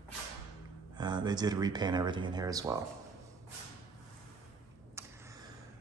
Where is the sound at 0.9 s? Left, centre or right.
Centre.